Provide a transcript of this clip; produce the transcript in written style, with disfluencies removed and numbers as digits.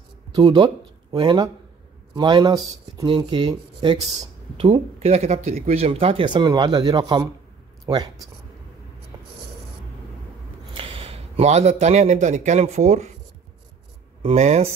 2 dot، وهنا minus 2 k x 2. كده كتبت ال equation بتاعتي، هسمي المعادلة دي رقم 1. المعادلة الثانية نبدا نتكلم for mass.